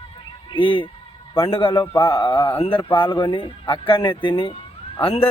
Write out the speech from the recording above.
ఈ పండుగలో అందరు పాల్గొని అక్కడనే తిని అందరు.